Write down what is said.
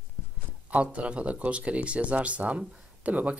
Alt tarafa da cos kare x yazarsam, değil mi? Bakın.